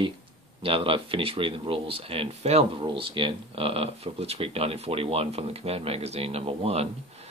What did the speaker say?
Now that I've finished reading the rules and found the rules again for Blitzkrieg 1941 from the Command Magazine number 1.